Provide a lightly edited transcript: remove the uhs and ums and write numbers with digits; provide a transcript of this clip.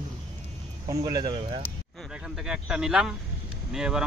Phone করলে যাবে ভাইয়া। আমরা এখান থেকে একটা নিলাম, নিয়ে এবার।